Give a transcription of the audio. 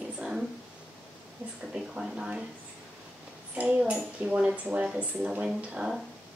This could be quite nice. Say like you wanted to wear this in the winter.